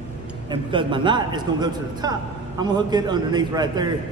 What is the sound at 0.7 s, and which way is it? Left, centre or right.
A man's voice, centre.